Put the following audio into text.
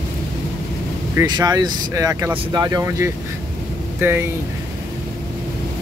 Crixás é aquela cidade onde tem